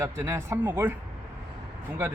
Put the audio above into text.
앞전에 삽목을 분갈이.